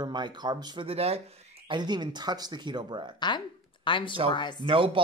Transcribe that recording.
My carbs for the day. I didn't even touch the keto bread. I'm surprised. So no.